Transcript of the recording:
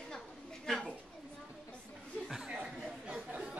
Pitbull.